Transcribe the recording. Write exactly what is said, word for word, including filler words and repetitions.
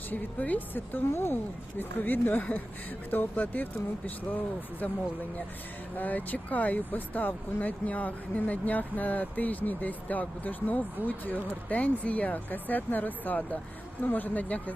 Відповість, тому, відповідно, хто оплатив, тому пішло в замовлення. Е, Чекаю поставку на днях, не на днях, на тижні десь так, должно бути гортензія, касетна розсада. Ну, може, на днях я.